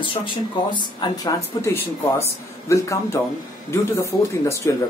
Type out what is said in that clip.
Construction costs and transportation costs will come down due to the fourth industrial revolution.